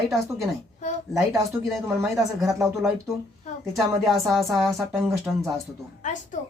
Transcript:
Light असतो की नाही? हो. लाईट असतो की नाही तुम्हाला माहीत असेल, घरात लावतो लाईट तो. हो. त्याच्यामध्ये असा असा असा टंगस्टनचा असतो तो. असतो.